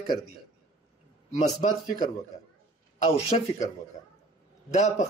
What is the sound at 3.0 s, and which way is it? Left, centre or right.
Speech, left.